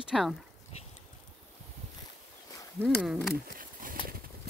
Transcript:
Town.